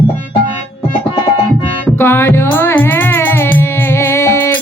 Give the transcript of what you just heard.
করো হে।